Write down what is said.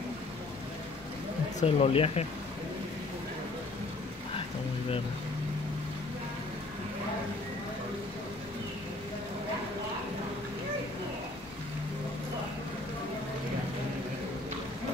Este es el oleaje. Ay, está muy verde.